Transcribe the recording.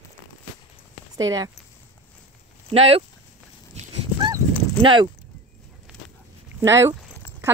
Stay there. No. No. No. Come.